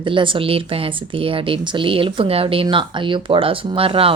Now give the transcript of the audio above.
இதில் சொல்லியிருப்பேன் சித்தி அப்படின்னு சொல்லி எழுப்புங்க அப்படின்னா, ஐயோ போடா சும்மாறா.